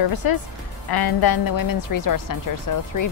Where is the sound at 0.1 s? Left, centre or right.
Left.